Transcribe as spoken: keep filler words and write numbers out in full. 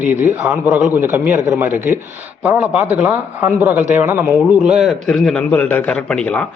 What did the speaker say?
தெரியுது. ஆண் புறாக்கள் கொஞ்சம் கம்மியாக இருக்கிற மாதிரி இருக்குது. பரவாயில்ல, பார்த்துக்கலாம். ஆண் புறாக்கள் தேவைன்னா நம்ம உள்ளூரில் தெரிஞ்ச நண்பர்கள்ட்ட கரெக்ட் பண்ணிக்கலாம்.